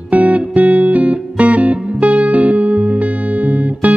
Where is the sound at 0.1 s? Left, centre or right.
Right.